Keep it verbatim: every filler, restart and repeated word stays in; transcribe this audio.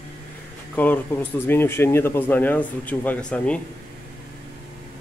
Kolor po prostu zmienił się nie do poznania, zwróćcie uwagę sami.